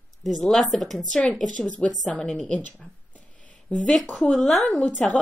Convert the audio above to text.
There's less of a concern if she was with someone in the interim.